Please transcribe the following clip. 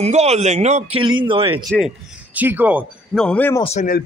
Un golden, ¿no? Qué lindo es, che. Chicos, nos vemos en el